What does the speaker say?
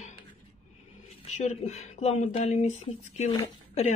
Еще рекламу дали мясницкий ряд.